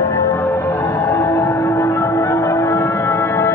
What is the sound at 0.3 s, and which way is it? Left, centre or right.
Music, centre.